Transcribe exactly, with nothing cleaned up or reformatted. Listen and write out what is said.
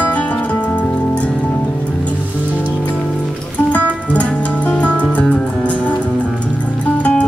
(no speech)